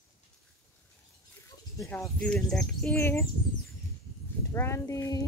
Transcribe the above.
We have viewing deck A with Randy.